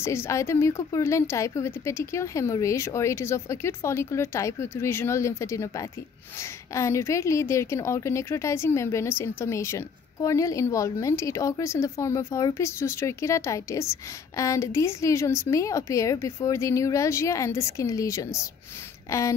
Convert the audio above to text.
It is either mucopurulent type with petechial hemorrhage or it is of acute follicular type with regional lymphadenopathy. And rarely there can occur necrotizing membranous inflammation. Corneal involvement, it occurs in the form of herpes zoster keratitis, and these lesions may appear before the neuralgia and the skin lesions. And